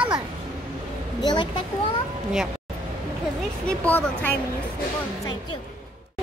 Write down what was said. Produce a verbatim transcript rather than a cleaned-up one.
Do you like that koala? Yep. Because they sleep all the time and you sleep all the time too.